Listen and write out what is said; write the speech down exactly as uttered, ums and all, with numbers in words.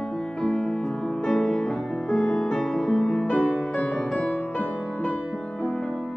(no speech)